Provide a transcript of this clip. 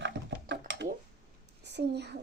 Так, і сині.